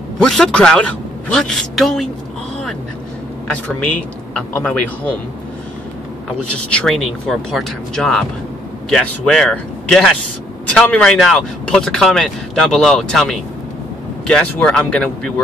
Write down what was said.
What's up, crowd? What's going on? As for me, I'm on my way home. I was just training for a part-time job. Guess where? Guess! Tell me right now. Post a comment down below. Tell me. Guess where I'm gonna be working.